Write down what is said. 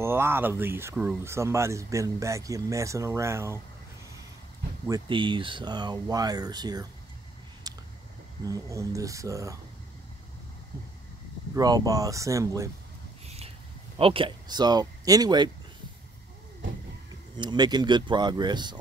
Lot of these screws. Somebody's been back here messing around with these wires here on this drawbar assembly. Okay, so anyway, making good progress.